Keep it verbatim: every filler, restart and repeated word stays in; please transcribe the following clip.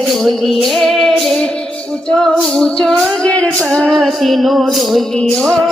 ઢોલીએ રે, ઊંચો ઊંચો ગણપતિનો ઢોલિયો.